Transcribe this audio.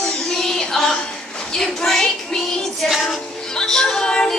Me up, you break me down. My heart.